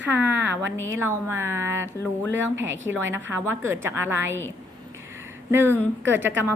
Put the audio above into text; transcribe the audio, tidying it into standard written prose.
ค่ะ วันนี้เรามารู้เรื่องแผลคีลอยด์นะคะ ว่าเกิดจากอะไร 1. เกิดจากกรรม